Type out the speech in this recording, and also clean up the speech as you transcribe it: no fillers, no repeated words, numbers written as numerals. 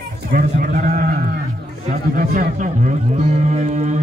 Skor sementara 1-0 untuk.